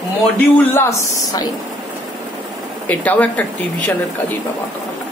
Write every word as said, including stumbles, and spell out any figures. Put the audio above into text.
Modulus sign, এটাও একটা ডিভিশনের কাজেই ব্যবহার করা হয়।